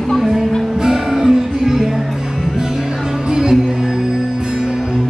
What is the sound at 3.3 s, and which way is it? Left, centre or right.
Music, centre.